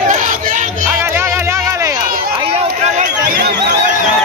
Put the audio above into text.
Hágale, hágale, hágale. Ahí da otra vuelta, ahí da otra vuelta.